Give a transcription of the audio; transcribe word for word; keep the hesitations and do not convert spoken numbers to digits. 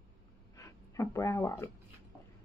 他不爱玩了。